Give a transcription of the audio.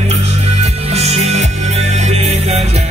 Simplemente callar.